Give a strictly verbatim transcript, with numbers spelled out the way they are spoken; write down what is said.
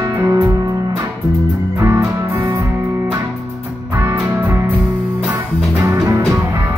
(no speech)